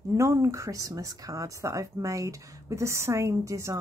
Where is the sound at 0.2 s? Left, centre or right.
Right.